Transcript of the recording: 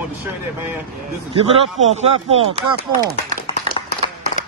To share that, man. Give it up for him. Clap for him. Clap for him.